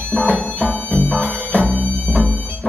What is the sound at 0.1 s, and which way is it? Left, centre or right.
Music, left.